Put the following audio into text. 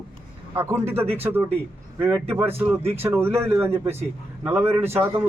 అకుంఠిత దీక్షతోటి మేము ఎట్టి పరిస్థితుల్లో దీక్షను వదిలేది లేదని చెప్పేసి 42%